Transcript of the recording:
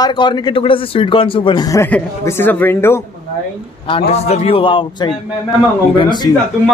Corn के टुकड़े से sweet corn soup बना रहे हैं। This is a window and this is the view outside. You can see.